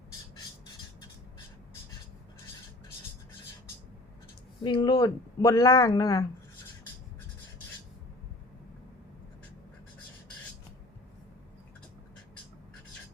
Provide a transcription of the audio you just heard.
วิ่งรูดบนล่างนะคะ